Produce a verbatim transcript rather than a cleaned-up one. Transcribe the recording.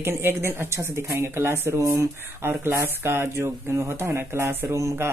लेकिन एक दिन अच्छा से दिखाएंगे क्लासरूम और क्लास का जो होता है ना, क्लासरूम का।